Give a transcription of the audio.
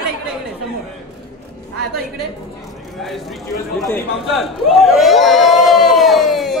इकडे इकडे समोर. हा, आता इकडे. इथे.